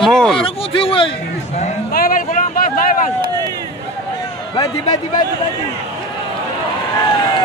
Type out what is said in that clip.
مول۔